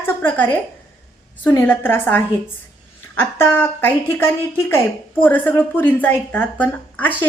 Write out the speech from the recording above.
प्रकारे सुनेला त्रास आहेच. आत्ता काही ठिकाणी ठीक आहे, पोरं सगळं पुरींचं ऐकतात, पण असे.